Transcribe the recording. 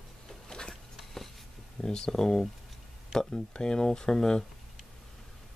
Here's the little button panel from a